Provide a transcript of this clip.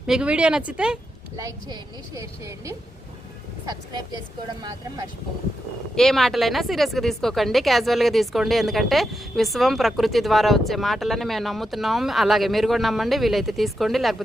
మీకు వీడియో నచ్చితే లైక్ చేయండి, షేర్ చేయండి, సబ్స్క్రైబ్ చేసుకోవడం మాత్రం మర్చిపోవద్దు. ఏ మాటలైనా సీరియస్గా తీసుకోకండి, క్యాజువల్గా తీసుకోండి. ఎందుకంటే విశ్వం ప్రకృతి ద్వారా వచ్చే మాటలని మేము నమ్ముతున్నాం. అలాగే మీరు కూడా నమ్మండి. వీలైతే తీసుకోండి, లేకపోతే.